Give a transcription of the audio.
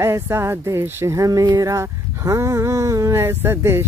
ऐसा देश है मेरा, हाँ ऐसा देश।